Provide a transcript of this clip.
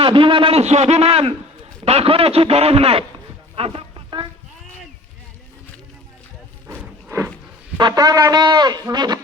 अभिमान आणि स्वाभिमान दाखवण्याची गरज नाही. असा पतंग आणि.